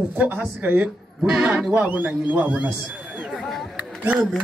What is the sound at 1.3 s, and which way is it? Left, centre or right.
Speech, centre.